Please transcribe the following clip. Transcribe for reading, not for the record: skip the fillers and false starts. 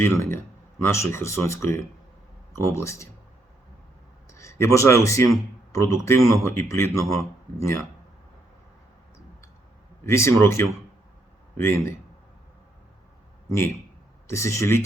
Звільнення нашої Херсонської області. Я бажаю усім продуктивного і плідного дня. 8 років війни. Ні, тисячоліття.